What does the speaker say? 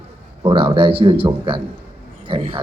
พวกเราได้ชื่นชมกันแข่งขัน